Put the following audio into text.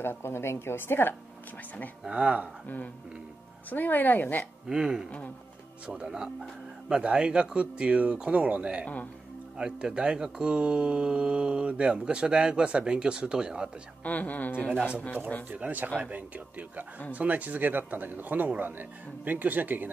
学校の勉強をしてから来ましたね。ああ。うん。その辺は偉いよね。うん。そうだな。まあ大学っていうこの頃ね、あれって大学では、昔は大学はさ、勉強するとこじゃなかったじゃん。っていうかね、遊ぶところっていうかね、社会勉強っていうか、そんな位置づけだったんだけど、この頃はね、勉強しなきゃいけない。